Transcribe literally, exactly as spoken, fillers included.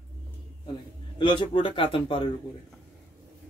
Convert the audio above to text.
এগুলো হচ্ছে পুরোটা কাতান পাড়ের উপরে।